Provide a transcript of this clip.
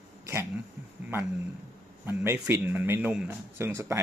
แข็งมันไม่ฟินมันไม่นุ่มนะ ซึ่งสไตล์